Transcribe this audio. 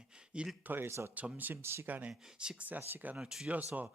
일터에서 점심시간에 식사 시간을 줄여서.